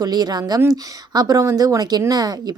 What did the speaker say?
சொல்லிடுறாங்க. அப்புறம் வந்து உனக்கு என்ன இப்போ?